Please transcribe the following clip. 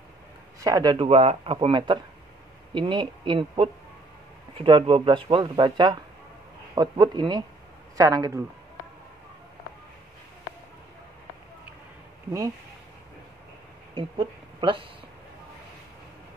Saya ada dua avometer. Ini input sudah 12 volt terbaca, output ini saya rangkai dulu. Ini input plus.